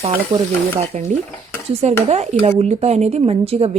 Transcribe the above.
పాలకూర వేయబాకండి. చూసారు కదా, ఇలా ఉల్లిపాయ అనేది మంచిగా.